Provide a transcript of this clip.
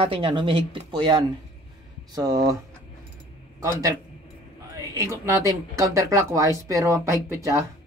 Natin yan, humihigpit po yan. So, counter, ikot natin counterclockwise, pero pahigpit siya.